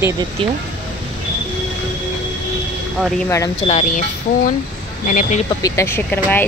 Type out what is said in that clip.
दे देती हूँ। और ये मैडम चला रही है फ़ोन। मैंने अपने लिए पपीता शेक करवाया।